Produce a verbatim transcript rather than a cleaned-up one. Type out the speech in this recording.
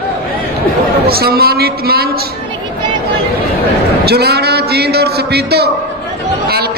सम्मानित मंच जुलाना, जींद और सफीदों। हल्का।